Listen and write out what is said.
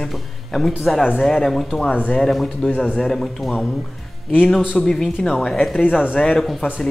É muito 0 a 0, é muito 1 a 0, é muito 2 a 0, é muito 1 a 1. E no Sub-20 não, é 3 a 0 com facilidade.